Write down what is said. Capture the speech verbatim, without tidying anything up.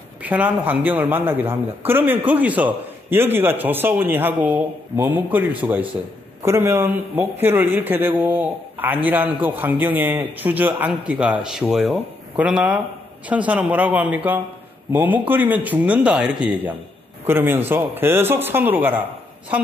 편한 환경을 만나기도 합니다. 그러면 거기서 여기가 조사원이 하고 머뭇거릴 수가 있어요. 그러면 목표를 잃게 되고 아니란 그 환경에 주저앉기가 쉬워요. 그러나 천사는 뭐라고 합니까? 머뭇거리면 죽는다 이렇게 얘기합니다. 그러면서 계속 산으로 가라. 산.